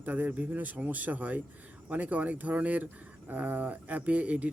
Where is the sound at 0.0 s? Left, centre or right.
Right.